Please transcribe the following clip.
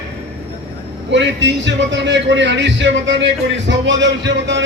कोणी 300 मताने, कोणी 250 मताने, कोणी 225 मताने.